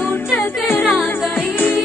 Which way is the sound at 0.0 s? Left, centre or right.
Left.